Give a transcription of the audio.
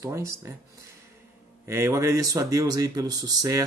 Né? Eu agradeço a Deus aí pelo sucesso.